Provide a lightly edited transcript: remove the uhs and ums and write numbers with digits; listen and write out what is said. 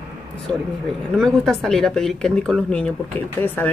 Sorry, mis bellas. No me gusta salir a pedir candy con los niños porque ustedes saben.